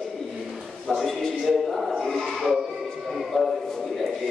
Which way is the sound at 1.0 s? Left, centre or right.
Centre.